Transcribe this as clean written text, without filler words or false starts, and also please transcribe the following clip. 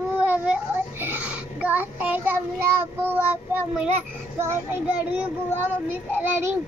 ग से गमला, बुआ पे अमला, ग से गड़वी, बुआ मम्मी से लड़ी।